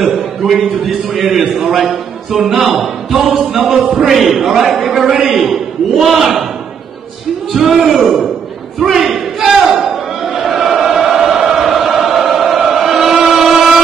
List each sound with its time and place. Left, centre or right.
0.0 s a man's voice: centre
3.6 s music: centre
4.1 s a man's voice: centre
6.1 s music: centre
7.5 s a man's voice: centre
8.7 s a sound: centre
13.2 s vehicle: centre